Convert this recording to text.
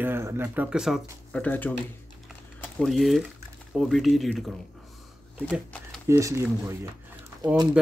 Laptop के साथ attach होगी और ये OBD read करूँगा, ठीक है। ये इसलिए मंगवाई है। ऑन।